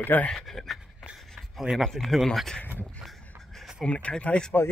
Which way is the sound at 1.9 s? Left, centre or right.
Centre.